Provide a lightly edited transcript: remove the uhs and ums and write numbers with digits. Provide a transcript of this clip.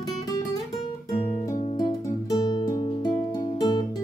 (no speech)